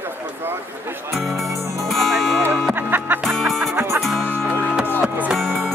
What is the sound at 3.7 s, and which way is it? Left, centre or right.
Music, right.